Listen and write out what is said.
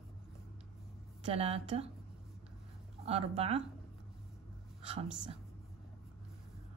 3، 4، 5.